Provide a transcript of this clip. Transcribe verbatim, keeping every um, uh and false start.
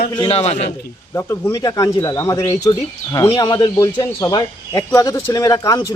কি নাম আছে? ডক্টর ভূমিকা কাঞ্জিলাল আমাদের এইচওডি, উনি আমাদের বলছেন সবাই একটু আগে তো ছেলেমেয়েরা কাঁদছিল।